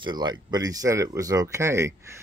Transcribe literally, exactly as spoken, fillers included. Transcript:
Like, but he said it was okay.